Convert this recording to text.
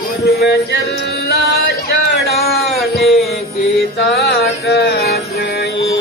मुझ में चिल्ला चढ़ाने की ताकत नहीं।